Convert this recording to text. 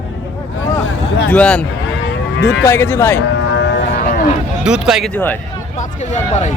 জুয়ান। দুধ কয় কেজি ভাই? দুধ কয় কেজি হয়? 5 কেজি একবারে।